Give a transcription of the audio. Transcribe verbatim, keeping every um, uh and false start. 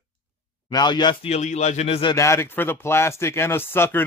Now, yes, the Elite Legend is an addict for the plastic and a sucker.